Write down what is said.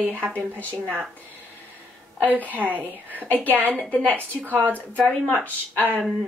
Have been pushing that. Okay, again, the next two cards very much.